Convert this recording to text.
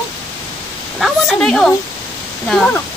Tanawa na day oh. Na.